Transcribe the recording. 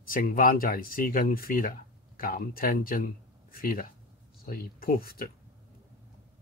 剩翻就係 secant theta 減 tangent theta，所以 proved。